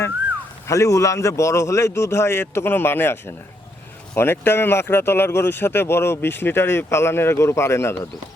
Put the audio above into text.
খালি উলান যে বড় হলেই দুধ হয় এর তো কোনো মানে আসে না। অনেকটা আমি মাকড়া তলার গরুর সাথে বড় 20 লিটারই পালানের গরু পারে না দাদু।